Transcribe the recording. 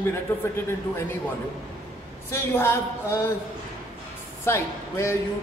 Be retrofitted into any volume. Say you have a site where you